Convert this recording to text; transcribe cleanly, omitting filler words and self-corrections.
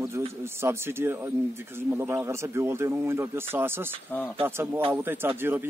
سبسڈی، مطلب اگر سا بیول تۄہہِ اوٚنوٕ وۄنۍ رۄپیَس 1000، تَتھ سا آوٕ تۄہہِ 40 رۄپیہِ۔